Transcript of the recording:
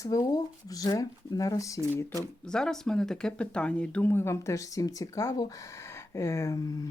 СВО вже на Росії. То зараз в мене таке питання, і думаю, вам теж всім цікаво.